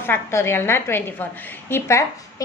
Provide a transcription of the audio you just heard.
ஃபேக்டோரியல்னா 24. இப்போ.